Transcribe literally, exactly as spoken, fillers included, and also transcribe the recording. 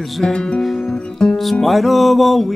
In spite of all we.